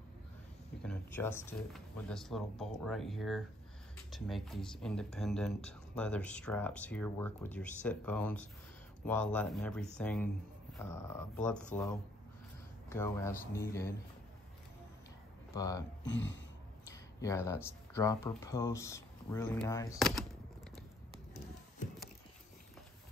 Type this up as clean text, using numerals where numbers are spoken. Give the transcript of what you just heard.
You can adjust it with this little bolt right here to make these independent leather straps here work with your sit bones while letting everything blood flow go as needed. But yeah, that's dropper post, really nice.